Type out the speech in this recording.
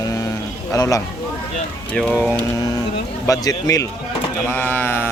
Ano lang, yung budget meal na mga.